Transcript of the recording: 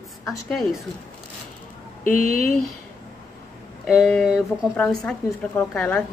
Acho que é isso. E eu vou comprar uns saquinhos pra colocar ela.